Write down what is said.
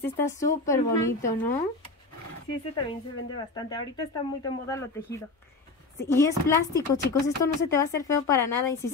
Este está súper bonito, ¿no? Sí, este también se vende bastante. Ahorita está muy de moda lo tejido. Sí, y es plástico, chicos. Esto no se te va a hacer feo para nada. Y si